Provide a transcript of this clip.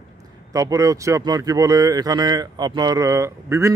তারপরে হচ্ছে আপনার কি বলে এখানে আপনার বিভিন্ন।